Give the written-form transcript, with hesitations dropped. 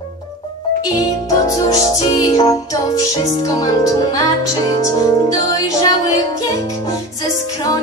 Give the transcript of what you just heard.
I po cóż ci to wszystko mam tłumaczyć? Dojrzały wiek ze skroni.